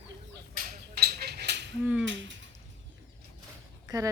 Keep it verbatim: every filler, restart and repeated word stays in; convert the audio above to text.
हम्म. खरं.